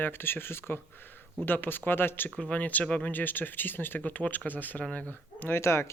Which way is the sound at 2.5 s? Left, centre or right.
Left.